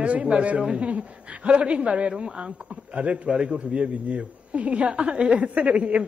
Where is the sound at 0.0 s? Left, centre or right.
Right.